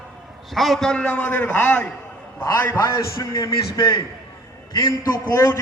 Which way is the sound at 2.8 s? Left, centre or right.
Left.